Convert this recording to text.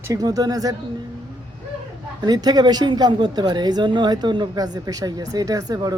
ঠিক মতন আছে, মানে এর থেকে বেশি ইনকাম করতে পারে, এই জন্য হয়তো অন্য কাজে পেশায় গেছে। এটা হচ্ছে বড়।